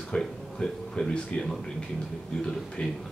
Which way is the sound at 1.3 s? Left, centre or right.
Left.